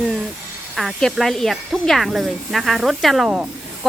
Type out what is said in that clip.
เก็บรายละเอียดทุกอย่างเลยนะคะ รถจะหล่อ